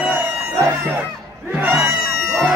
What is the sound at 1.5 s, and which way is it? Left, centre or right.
Music, right.